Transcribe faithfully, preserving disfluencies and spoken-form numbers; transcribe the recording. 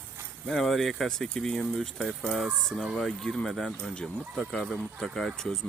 Merhabalar, Y K S iki bin yirmi üç tayfa, sınava girmeden önce mutlaka ve mutlaka çözme.